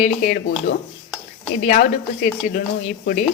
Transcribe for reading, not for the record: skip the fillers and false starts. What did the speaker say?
ಹೇಳಿ ಹೇಳ್ಬೋದು. ಇದು ಯಾವುದಕ್ಕೂ ಸೇರಿಸಿದ್ರು ಈ ಪುಡಿ.